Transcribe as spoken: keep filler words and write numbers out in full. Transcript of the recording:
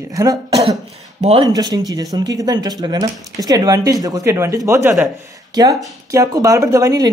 है ना। बहुत इंटरेस्टिंग चीज़ है, सुन के कितना इंटरेस्ट लग रहा है ना। इसके एडवांटेज देखो, इसके एडवांटेज बहुत ज़्यादा है। क्या कि आपको बार बार दवाई नहीं लेनी।